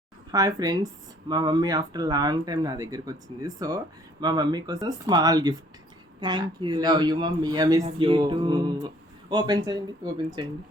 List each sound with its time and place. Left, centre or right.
0.3 s speech: centre